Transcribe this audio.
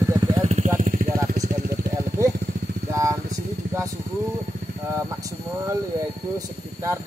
MDPL juga di 300 mdpl lebih, dan di sini juga suhu maksimal yaitu sekitar